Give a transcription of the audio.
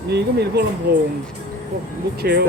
มีก็มีพวกลำโพง พวก bookshelf.